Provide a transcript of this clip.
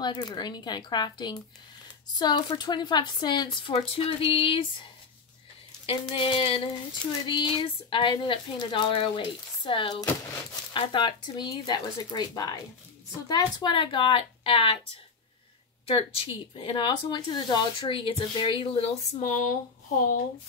Letters or any kind of crafting. So for 25 cents for two of these, and then two of these, I ended up paying $1.08. So I thought, to me, that was a great buy. So that's what I got at Dirt Cheap. And I also went to the Dollar Tree. It's a very little small haul.